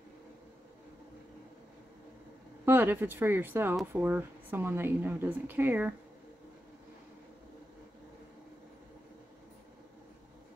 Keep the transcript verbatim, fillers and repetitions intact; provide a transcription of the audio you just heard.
But if it's for yourself or someone that you know doesn't care,